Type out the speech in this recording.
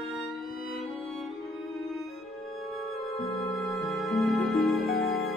(no speech)